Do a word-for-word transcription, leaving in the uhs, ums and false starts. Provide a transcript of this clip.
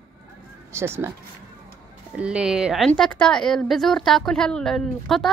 شو اسمه اللي عندك تا... البذور تاكلها القطط.